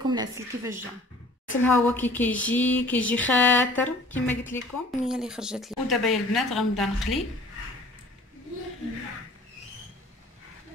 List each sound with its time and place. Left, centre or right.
0.0 s a woman's voice: centre
1.6 s speech: centre